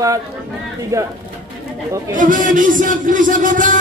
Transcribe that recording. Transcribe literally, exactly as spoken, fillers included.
Tiga. Oke. Kevin Ishak Risakota.